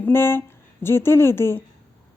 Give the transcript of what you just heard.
જીભને જીતી લીધી.